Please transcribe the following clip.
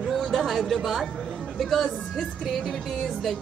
Rule the Hyderabad because his creativity is like.